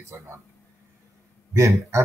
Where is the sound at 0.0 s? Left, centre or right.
Right.